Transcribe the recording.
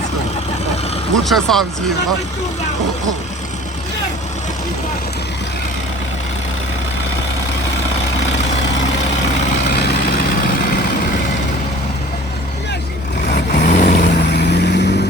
Лучше сам з'їм, да?